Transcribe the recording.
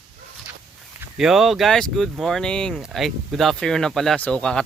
Yo guys, good morning. Ay, good afternoon na pala. So